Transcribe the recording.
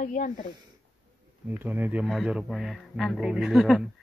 Lagi antri. Itu ini diam aja rupanya, nunggu giliran.